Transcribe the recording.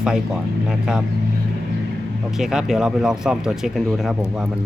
ไฟก่อนนะครับ โอเคครับ เดี๋ยวเราไปลองซ่อมตรวจเช็คกันดูนะครับผมว่ามัน